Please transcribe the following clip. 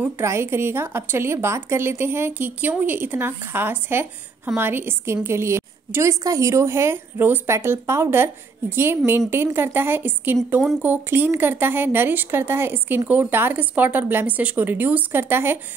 Try करिएगा। अब चलिए बात कर लेते हैं कि क्यों ये इतना खास है हमारी स्किन के लिए। जो इसका हीरो है rose petal powder, ये मेंटेन करता है स्किन टोन को, क्लीन करता है, नरिश करता है स्किन को, डार्क स्पॉट और ब्लेमिशेस को रिड्यूस करता है।